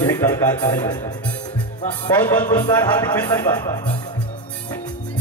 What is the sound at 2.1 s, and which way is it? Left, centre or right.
Speech, centre.